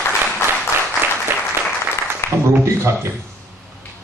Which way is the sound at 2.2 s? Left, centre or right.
Left.